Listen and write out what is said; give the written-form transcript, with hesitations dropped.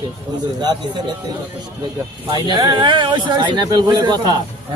Pineapple বলে কথা।